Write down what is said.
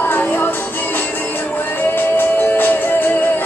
Your deceiving way.